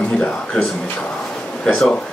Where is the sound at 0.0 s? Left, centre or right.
Centre.